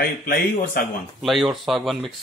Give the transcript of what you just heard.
Ply और सागवान। Ply और सागवान मिक्स।